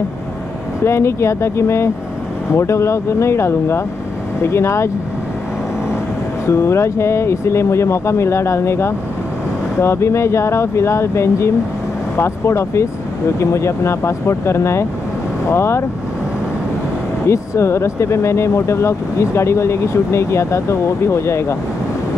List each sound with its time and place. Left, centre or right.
0.8 s speech: left
6.5 s speech: left
17.3 s speech: left